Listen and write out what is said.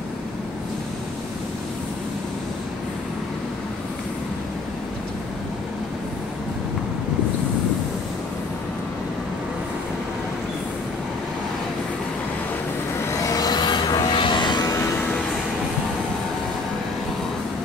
(no speech)